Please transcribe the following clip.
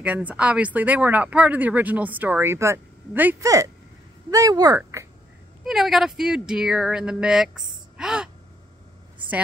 Obviously, they were not part of the original story, but they fit. They work. You know, we got a few deer in the mix.